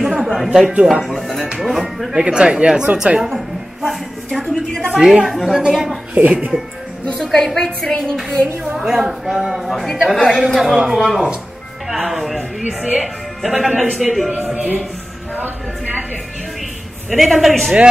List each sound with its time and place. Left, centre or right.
0.0 s a sound: centre
0.5 s a woman's voice: centre
1.0 s music: centre
2.1 s speech: centre
3.2 s a sound: centre
4.3 s a woman's voice: centre
4.8 s a woman's voice: centre
5.2 s a woman's voice: centre
6.1 s speech: right
7.2 s a woman's voice: centre
8.7 s a woman's voice: centre
15.3 s a sound: right
17.1 s a woman's voice: centre